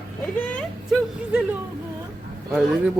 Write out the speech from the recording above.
Evet, çok güzel oldu. Ay, elini.